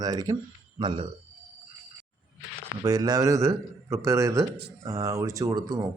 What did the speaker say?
നല്ലത്. അപ്പോൾ എല്ലാവരും ഇത് പ്രിപ്പയർ ചെയ്ത് ഒഴിച്ചു കൊടുത്ത് നോക്കുക.